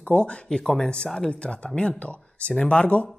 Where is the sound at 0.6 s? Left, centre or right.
Centre.